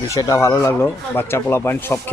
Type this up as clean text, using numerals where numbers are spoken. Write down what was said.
বিষয়টা ভালো লাগলো, বাচ্চা পোলা পান সব।